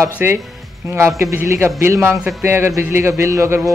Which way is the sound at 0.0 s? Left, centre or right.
Right.